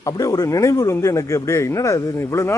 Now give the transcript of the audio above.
அப்படியே ஒரு நினைவு வந்து எனக்கு அப்படியே என்னடா இது இவ்வளவு நாள்.